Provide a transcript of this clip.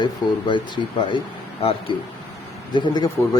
4 by 3 pi r cube, যেখান থেকে four by